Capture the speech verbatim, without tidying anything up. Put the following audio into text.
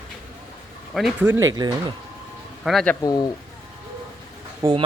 อันนี้พื้นเหล็กเลยนะนี่เขาน่าจะปู ปู